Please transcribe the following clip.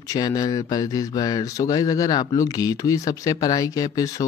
Channel Pardhi's bird. So guys, अगर आप लोग गीत हुई सबसे पराई के एपिसोड।